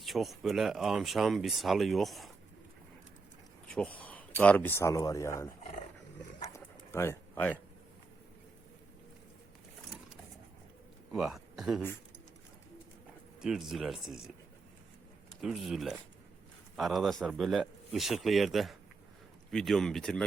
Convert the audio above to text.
Çok böyle amşam bir salı yok. Çok dar bir salı var yani. Hayır, hayır. Bak. Dürzüler sizi. Dürzüler. Arkadaşlar böyle ışıklı yerde videomu bitirmek.